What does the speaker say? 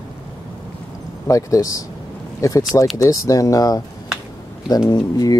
Like this. If it's like this, then you